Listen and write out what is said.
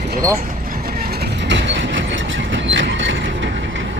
Siguro.